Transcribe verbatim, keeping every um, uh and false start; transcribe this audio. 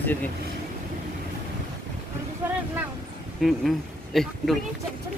Sini. Renang. Mm-mm. Eh, dulu.